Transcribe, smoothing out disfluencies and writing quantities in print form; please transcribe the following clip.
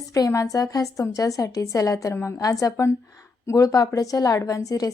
प्रेमाचा खास तुमच्यासाठी. चला तर मग आज आपण गुळपापड्याच्या लाडवांची.